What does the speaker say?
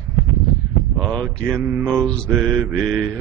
A quien nos debe.